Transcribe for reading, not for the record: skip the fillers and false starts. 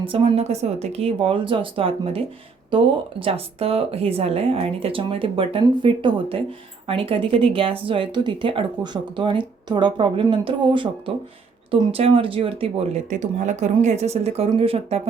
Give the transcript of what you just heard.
त्यांचं म्हणणं कसं होतं की वॉल जो असतो आतमध्ये तो जास्त हे झालं आहे आणि त्याच्यामुळे ते बटन फिट होतं आहे आणि कधी कधी गॅस जो आहे तो तिथे अडकू शकतो आणि थोडा प्रॉब्लेम नंतर होऊ शकतो. तुमच्या मर्जीवरती बोलले ते, तुम्हाला करून घ्यायचं असेल ते करून घेऊ शकता. पण.